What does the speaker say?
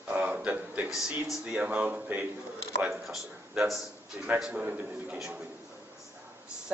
that exceeds the amount paid by the customer. That's the maximum indemnification we need.